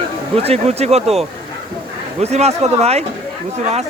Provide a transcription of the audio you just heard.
Gucci Gucci কত? Gucci মাছ কত ভাই? গুচি মাছ?